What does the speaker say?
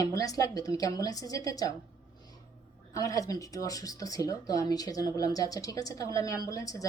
Ambulance লাগবে, তুমি কি অ্যাম্বুলেন্সে যেতে চাও? আমার হাজব্যান্ড একটু অসুস্থ ছিল, তো আমি সেজন্য বললাম যে আচ্ছা ঠিক আছে, তাহলে আমি অ্যাম্বুলেন্সে যাই।